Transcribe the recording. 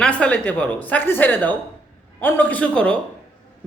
না চালাইতে পারো, চাকরি ছেড়ে দাও, অন্য কিছু করো।